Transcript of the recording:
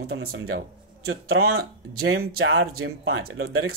હું તમને સમજાવું. જો 3:4:5, એટલે દરેક.